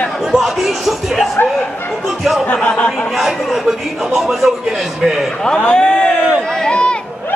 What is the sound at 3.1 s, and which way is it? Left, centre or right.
Speech, centre.